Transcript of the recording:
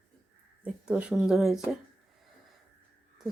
দেখতেও সুন্দর হয়েছে। তো।